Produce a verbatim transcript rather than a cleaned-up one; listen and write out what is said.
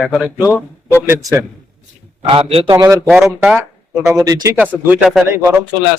এখন একটু কম নিচ্ছেন। আর যেহেতু আমাদের গরমটা মোটামুটি ঠিক আছে, দুইটা ফ্যানেই গরম চলে আসছে।